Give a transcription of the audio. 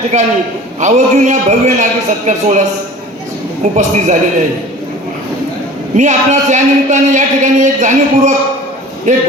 ठिकाणी आवर्जून या भव्य नागरिक सत्कार सोहळ्यास उपस्थित झालेले आहे. मी आपणास या निमित्ताने या ठिकाणी एक जाणीवपूर्वक एक.